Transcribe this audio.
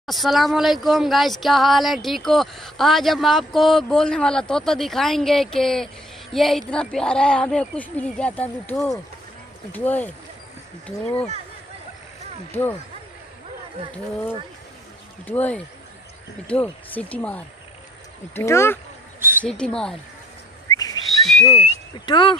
अस्सलाम वालेकुम गाइस, क्या हाल है? ठीक हो? आज हम आपको बोलने वाला तोता दिखाएंगे कि ये इतना प्यारा है, हमें कुछ भी नहीं कहता। मिठू मिठू मिठू मिठू मिठू मिठू मिठू, सीटी मार मिठू, सीटी मार मिठू मिठू।